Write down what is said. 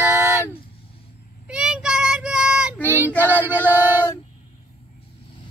Pink colour balloon. Pink colour balloon.